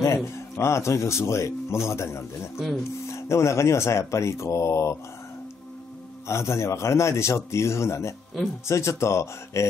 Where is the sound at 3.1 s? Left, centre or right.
Left.